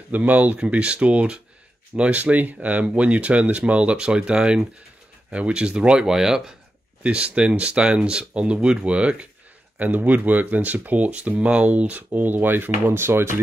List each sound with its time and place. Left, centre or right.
0.1 s speech: right